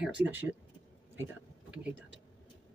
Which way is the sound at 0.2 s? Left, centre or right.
Right.